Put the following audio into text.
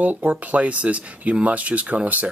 Or places, you must use conocer.